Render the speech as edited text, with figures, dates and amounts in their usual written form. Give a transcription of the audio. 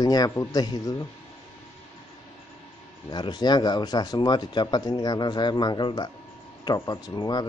Putih itu harusnya nggak usah semua dicopot ini, karena saya mangkel tak copot semua.